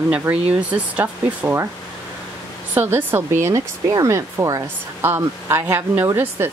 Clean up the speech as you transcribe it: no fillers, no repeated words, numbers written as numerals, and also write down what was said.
Never used this stuff before. So this will be an experiment for us. I have noticed that